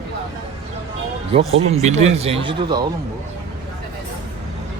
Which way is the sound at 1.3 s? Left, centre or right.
Centre.